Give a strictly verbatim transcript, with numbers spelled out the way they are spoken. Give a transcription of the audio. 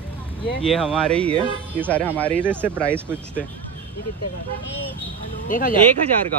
ये ये हमारे ही है, ये सारे हमारे ही। तो इससे प्राइस पूछते हैं। ये कितने का? एक हजार। एक हजार का।